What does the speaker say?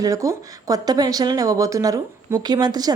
కొత్త పెన్షన్లను ఇవ్వబోతున్నారు ముఖ్యమంత్రి.